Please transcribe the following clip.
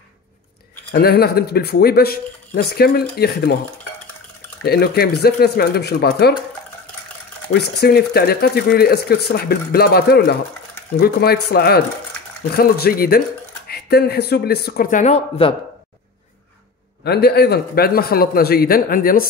أنا هنا خدمت بال fouet باش ناس كامل يخدموها، لأنه كاين بزاف ناس ما عندهمش ال batteur ويسقسيوني في التعليقات يقولوا لي est-ce que تصلح بلا batteur ولا لا. نقول لكم راهي تصلح عادي. نخلط جيدا حتى نحسوا بلي السكر تاعنا ذاب. عندي أيضا بعد ما خلطنا جيدا عندي نص.